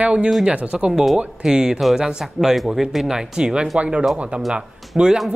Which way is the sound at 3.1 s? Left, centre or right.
Centre.